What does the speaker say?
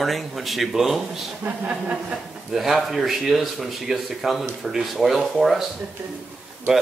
Morning when she blooms, the happier she is when she gets to come and produce oil for us. But